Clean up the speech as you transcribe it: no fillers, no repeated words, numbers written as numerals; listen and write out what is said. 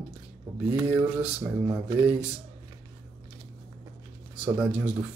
O Bills, mais uma vez. Soldadinhos do